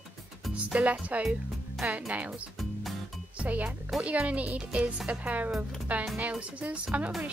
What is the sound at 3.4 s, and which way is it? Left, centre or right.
Speech, right.